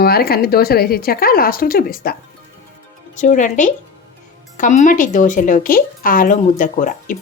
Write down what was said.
వారికి అన్ని దోశలు వేసి ఇచ్చాక లాస్ట్లో చూపిస్తా. చూడండి, కమ్మటి దోశలోకి ఆలు ముద్ద కూర.